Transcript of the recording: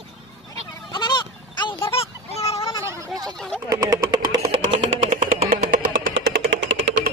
అది దొరకలే.